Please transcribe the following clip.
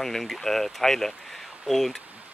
Teile. Und